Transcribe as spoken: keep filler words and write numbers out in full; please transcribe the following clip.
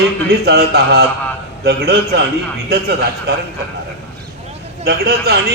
तुम्हीच जाळत आहात. दगडच आणि विटच राजकारण करणार, दगडच आणि.